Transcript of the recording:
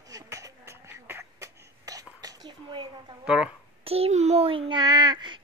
Give Moina. Toro. Give Moina.